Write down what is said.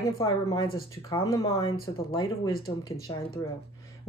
Dragonfly reminds us to calm the mind so the light of wisdom can shine through.